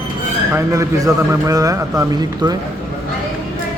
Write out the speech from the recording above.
Finally pizza तर मिळाला आहे. आता आम्ही निघतोय.